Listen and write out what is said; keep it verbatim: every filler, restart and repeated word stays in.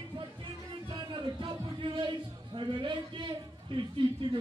Van kinderen zijn naar de kapper geweest en we denken, het is niet te.